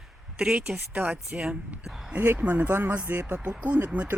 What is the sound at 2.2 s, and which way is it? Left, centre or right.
Speech, right.